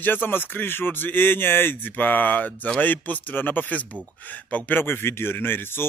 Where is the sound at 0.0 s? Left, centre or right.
Left.